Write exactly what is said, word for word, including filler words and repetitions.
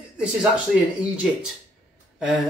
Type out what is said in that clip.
This is actually in Egypt. Uh,